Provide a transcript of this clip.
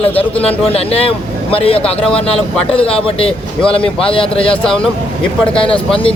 జరుగుతున్నటువంటి అన్యాయం మరి యొక్క అగ్రవర్ణాలకు పట్టదు కాబట్టి ఇవాళ మేము పాదయాత్ర చేస్తూ ఉన్నాం. ఇప్పటికైనా స్పందించి.